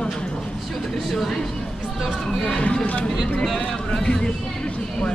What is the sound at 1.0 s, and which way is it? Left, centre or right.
Speech, centre.